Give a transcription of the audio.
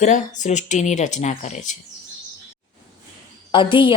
સૃષ્ટિની રચના કરે છે.